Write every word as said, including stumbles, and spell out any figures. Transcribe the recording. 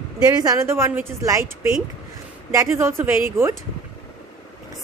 There is another one which is light pink, that is also very good.